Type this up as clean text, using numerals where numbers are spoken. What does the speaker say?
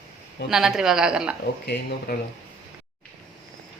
ನನ್ನ ಹತ್ರ ಇವಾಗ ಆಗಲ್ಲ. Okay, no problem.